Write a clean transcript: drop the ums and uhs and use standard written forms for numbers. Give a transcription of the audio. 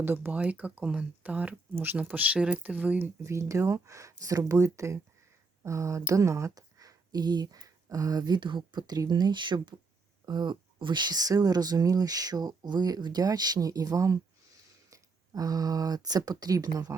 Вподобайка, коментар, можна поширити відео, зробити донат і відгук потрібний, щоб вищі сили розуміли, що ви вдячні і вам це потрібно вам.